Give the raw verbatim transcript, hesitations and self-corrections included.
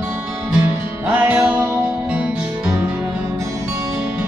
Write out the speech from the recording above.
My own true love.